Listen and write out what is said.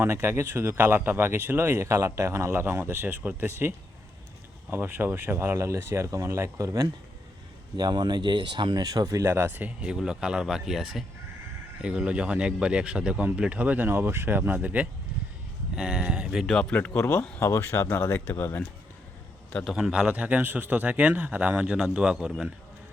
অনেক আগে, শুধু কালারটা বাকি ছিল। এই যে কালারটা এখন আল্লাহর রহমতে শেষ করতেছি। অবশ্যই অবশ্যই ভালো লাগলে share, comment, like করবেন। যেমন এই যে সামনে শোপিলার আছে, এগুলো কালার বাকি আছে। এগুলো যখন একবারই একসাথে কমপ্লিট হবে তখন অবশ্যই আপনাদেরকে ভিডিও আপলোড করব, অবশ্যই আপনারা দেখতে পাবেন। ততক্ষণ ভালো থাকেন, সুস্থ থাকেন, আর আমার জন্য দোয়া করবেন।